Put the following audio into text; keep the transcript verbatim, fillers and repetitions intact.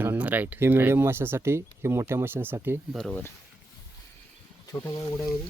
Right. हे medium माशासाठी, हे मोठ्या माशांसाठी. बरोबर. छोट्या उड्यामध्ये.